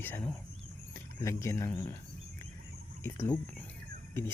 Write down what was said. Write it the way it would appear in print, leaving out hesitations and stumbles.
Ano, lagyan ng itlog.